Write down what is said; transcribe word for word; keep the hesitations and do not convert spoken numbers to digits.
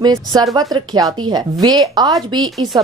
में सर्वत्र ख्याति है। वे आज भी इस।